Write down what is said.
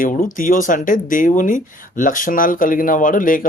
దేవుడు, థియోస్ అంటే దేవుని లక్షణాలు కలిగిన వాడు లేక